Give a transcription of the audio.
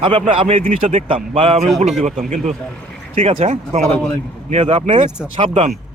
আমি এই জিনিসটা দেখতাম বা আমি উপলব্ধি করতাম, কিন্তু ঠিক আছে। হ্যাঁ, আসসালামু আলাইকুম। নিয়ে যাও, আপনি সাবধান।